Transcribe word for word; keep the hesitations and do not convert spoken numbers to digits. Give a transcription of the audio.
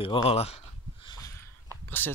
Jo, ale prostě.